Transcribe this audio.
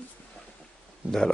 That